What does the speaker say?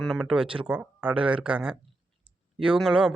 ஒன்று மட்டும் வச்சுருக்கோம், அடையில் இருக்காங்க. இவங்களும்.